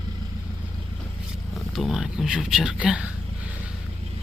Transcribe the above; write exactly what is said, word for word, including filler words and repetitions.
Tu ma jakąś obcierkę.